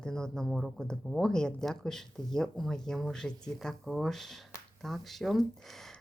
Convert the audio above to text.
Один одному руку допомоги. Я дякую, що ти є у моєму житті також. Так що.